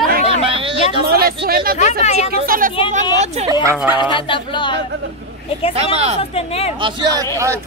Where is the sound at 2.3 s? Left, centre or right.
Right.